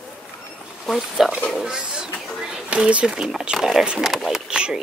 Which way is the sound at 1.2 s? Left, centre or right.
Centre.